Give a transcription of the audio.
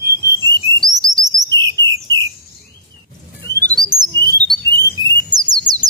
(no speech)